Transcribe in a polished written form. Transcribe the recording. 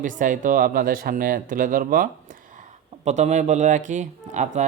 বিস্তারিত আপনাদের সামনে তুলে ধরব। প্রথমে বলে রাখি, আপনারা।